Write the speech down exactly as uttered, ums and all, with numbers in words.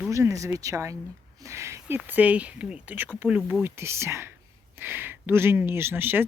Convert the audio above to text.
Дуже незвичайні. І цей квіточку, полюбуйтеся. Дуже ніжно. Щас.